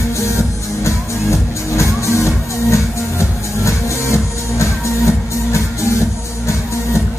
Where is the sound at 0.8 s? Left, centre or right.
Left.